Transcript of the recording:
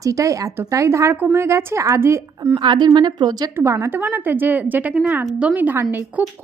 কাঁচিটায় এতটাই ধার কমে গেছে আদির মানে প্রজেক্ট বানাতে বানাতে যে যেটা কিনা একদমই ধার নেই, খুব।